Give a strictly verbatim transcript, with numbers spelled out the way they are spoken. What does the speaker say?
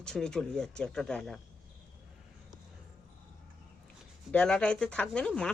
ছিঁড়ে চলে যাচ্ছে একটা ডেলা। ডেলাটা এতে থাকবে না।